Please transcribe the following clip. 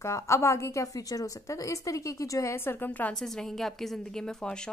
अब आगे क्या फ्यूचर हो सकता है। तो इस तरीके की जो है सर्कमस्टांसेस रहेंगे आपकी ज़िंदगी में फॉर श्योर।